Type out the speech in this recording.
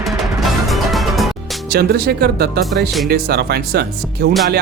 Chandrashekhar Dattatray Shende Saraf and sons घेऊन आले.